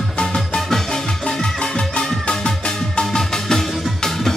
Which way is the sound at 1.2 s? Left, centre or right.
Left.